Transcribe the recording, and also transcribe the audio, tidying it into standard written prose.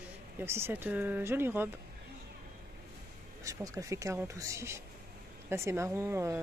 Il y a aussi cette jolie robe. Je pense qu'elle fait 40 aussi. Là, c'est marron.